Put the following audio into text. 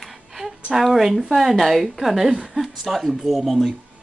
Tower Inferno kind of. Slightly warm on the.